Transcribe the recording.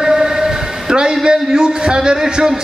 Tribal Youth Federation.